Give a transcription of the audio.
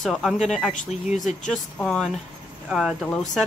So I'm going to actually use it just on the low set.